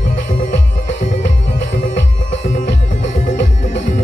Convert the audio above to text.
(no speech)